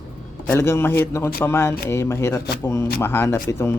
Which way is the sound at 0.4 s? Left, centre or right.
Centre.